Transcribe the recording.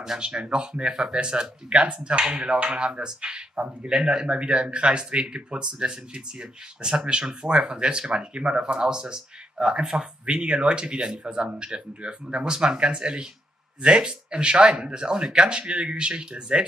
Ganz schnell noch mehr verbessert, den ganzen Tag rumgelaufen und haben die Geländer immer wieder im Kreis drehend geputzt und desinfiziert. Das hatten wir schon vorher von selbst gemacht. Ich gehe mal davon aus, dass einfach weniger Leute wieder in die Versammlungsstätten dürfen. Und da muss man ganz ehrlich selbst entscheiden, das ist auch eine ganz schwierige Geschichte, selbst